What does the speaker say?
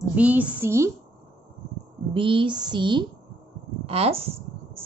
B C B C S.